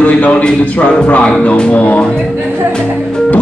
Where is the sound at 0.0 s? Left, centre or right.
Left.